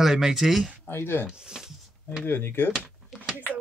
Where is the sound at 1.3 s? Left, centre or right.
Centre.